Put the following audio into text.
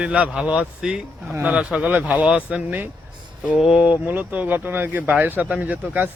আলহামদুলিল্লাহ ভালো আছি, আপনারা সকলে ভালো আছেন নি? তো মূলত ঘটনা কি, ভাইয়ের সাথে আমি যেহেতু কাজ